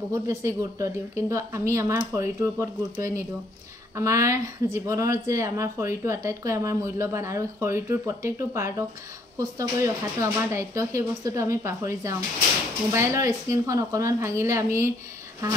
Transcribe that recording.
বহুত বেছি গুৰুত্ব দিওঁ, কিন্তু আমি আমাৰ শৰীৰটোৰ ওপৰত গুৰুত্বই নিদিওঁ। আমাৰ জীৱনৰ যে আমাৰ শৰীৰটো আটাইতকৈ আমাৰ মূল্যৱান আৰু শৰীৰটোৰ প্ৰত্যেকটো পাৰ্টক সুস্থ কৰি ৰখাটো আমাৰ দায়িত্ব, সেই বস্তুটো আমি পাহৰি যাওঁ। মোবাইলৰ স্ক্ৰীণখন অকণমান ভাঙিলে আমি।